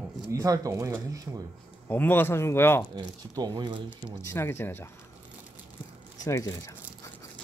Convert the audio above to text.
이사할 때 어머니가 해주신 거예요. 엄마가 사준 거야? 네, 집도 어머니가 해주신 건데. 친하게 지내자. 친하게 지내자.